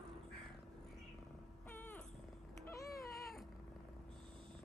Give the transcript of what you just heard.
(no speech)